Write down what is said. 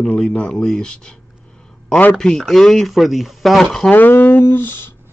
Definitely not least. RPA for the Falcons.